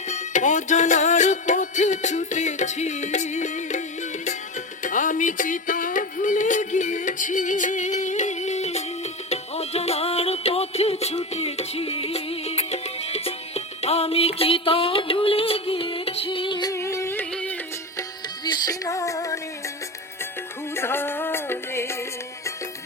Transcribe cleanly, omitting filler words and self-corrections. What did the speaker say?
অজানার পথে ছুটেছি, আমি কি তা ভুলে গিয়েছি? অজানার পথে ছুটেছি, আমি কি তা ভুলে গিয়েছি? তৃষ্ণা নেই, ক্ষুধা নেই।